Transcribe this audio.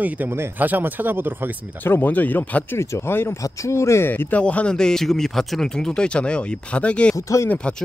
이기 때문에 다시 한번 찾아보도록 하겠습니다. 저는 먼저 이런 밧줄 있죠. 아, 이런 밧줄에 있다고 하는데 지금 이 밧줄은 둥둥 떠 있잖아요. 이 바닥에 붙어있는 밧줄.